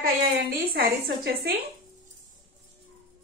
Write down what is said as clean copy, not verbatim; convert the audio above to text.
అయ్యాయండి శారీస్ వచ్చేసి.